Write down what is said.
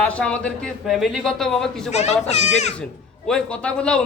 আসা আমাদেরকে ফ্যামিলিগতভাবে কিছু কথাবার্তা শিখিয়ে দিয়েছেন, ওই কথাগুলো।